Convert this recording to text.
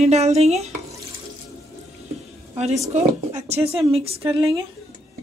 डाल देंगे और इसको अच्छे से मिक्स कर लेंगे।